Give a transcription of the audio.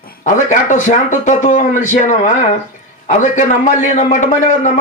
ಅದಕ್ಕೆ ಆಟ ಶಾಂತ ತತ್ವ ಮನುಷ್ಯನವ. ಅದಕ್ಕೆ ನಮ್ಮಲ್ಲಿ ನಮ್ಮ ಮಠ ಮನೆ ನಮ್ಮ.